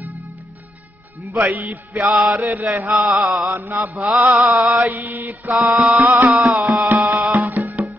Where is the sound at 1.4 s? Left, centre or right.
Right.